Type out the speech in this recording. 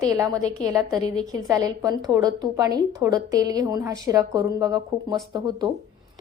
तेलामध्ये केला तरी देखील चालेल, पण थोडं तूप आणि थोडं तेल घेऊन हा शिरा करून बघा, खूप मस्त होतो.